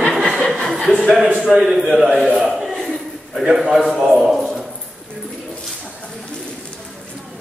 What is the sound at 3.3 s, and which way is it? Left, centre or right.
A man's voice, centre.